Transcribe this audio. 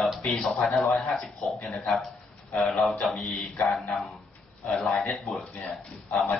ปี 2556 เนี่ยนะครับเราจะมีการนำ Line Network เนี่ยมา